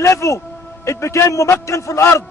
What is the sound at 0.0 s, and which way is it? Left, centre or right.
A man's voice, left.